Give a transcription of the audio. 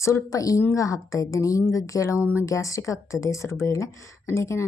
ಸ್ವಲ್ಪ ಹಿಂಗೆ ಹಾಕ್ತಾ ಇದ್ದೇನೆ. ಹಿಂಗೆ ಕೆಲವೊಮ್ಮೆ ಗ್ಯಾಸ್ಟ್ರಿಕ್ ಆಗ್ತದೆ ಹೆಸರುಬೇಳೆ, ಅದಕ್ಕೆ ನಾನು.